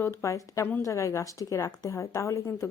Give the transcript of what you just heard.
রোদ পায় এমন জায়গায় গাছটিকে রাখতে হয়, তাহলে কিন্তু।